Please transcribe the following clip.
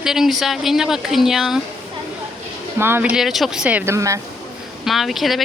Güzelliğine bakın ya. Mavileri çok sevdim ben. Mavi kelebek.